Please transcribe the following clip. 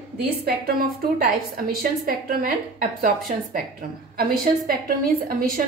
These spectrum of two types, emission spectrum and absorption spectrum. Emission spectrum means emission